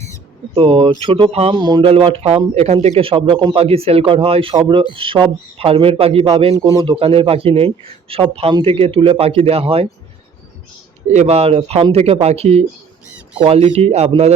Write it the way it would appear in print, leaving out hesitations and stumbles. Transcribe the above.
তো ছোটো farm, Mondal bird farm, এখান থেকে সব রকম পাখি সেল করা হয়। সব ফার্মের পাখি পাবেন, কোনো দোকানের পাখি নেই, সব ফার্ম থেকে তুলে পাখি দেওয়া হয়। এবার ফার্ম থেকে পাখি কোয়ালিটি আপনারা।